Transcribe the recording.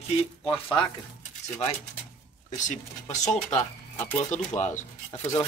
Aqui com a faca, você vai soltar a planta do vaso. Vai fazendo.